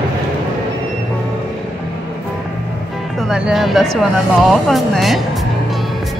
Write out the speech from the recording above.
Sandália da Silvana nova, né?